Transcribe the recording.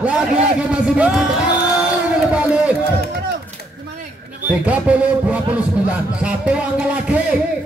Lagi-lagi masih mampu kembali. 30-29, satu angka lagi.